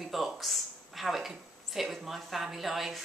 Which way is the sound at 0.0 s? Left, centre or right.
Centre.